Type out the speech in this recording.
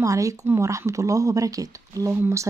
عليكم ورحمة الله وبركاته. اللهم صل.